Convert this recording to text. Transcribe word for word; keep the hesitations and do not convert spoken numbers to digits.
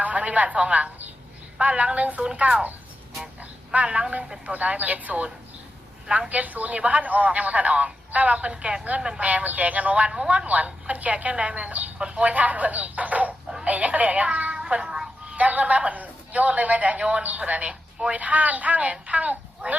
มันมีบ้านสองหลัง บ้านหลังหนึ่งศูนย์เก้า แม่นจ้ะ บ้านหลังหนึ่งเป็นตัวได้มัน เจ็ดศูนย์ หลังเจ็ดศูนย์นี่บ้านออก ยังบ่ทันออก แต่ว่าเพิ่นแจกเงินมันบ่ แม่คนแจกกันวันม้วนม้วน เพิ่นแจกจังไดแม่น คนโป้ยท่านคนไอ้ยังเรียกยังคนจับเงินมาคนโยนเลยแม่จ้ะโยนคนอันนี้ โปรยท่านทั้ง แม่น ทั้งเงิ